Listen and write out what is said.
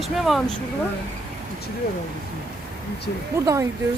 Çeşme varmış burada. İçiliyor herhalde suyu. İçelim. Buradan gidiyoruz.